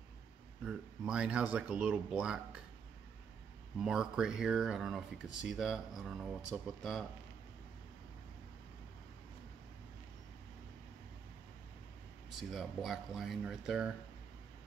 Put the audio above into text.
Mine has like a little black mark right here. I don't know if you could see that. I don't know what's up with that. See that black line right there?